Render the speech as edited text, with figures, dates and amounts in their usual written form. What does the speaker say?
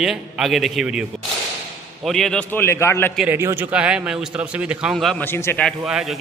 ये आगे देखिए वीडियो को। और ये दोस्तों लेग गार्ड लग के रेडी हो चुका है। मैं उस तरफ से भी दिखाऊंगा, मशीन से टाइट हुआ है जो कि।